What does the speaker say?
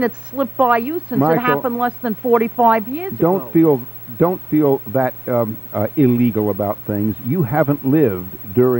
It slipped by you since Michael, it happened less than 45 years ago. Don't feel that illegal about things. You haven't lived during.